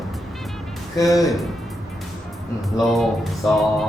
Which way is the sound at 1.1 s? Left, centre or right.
Centre.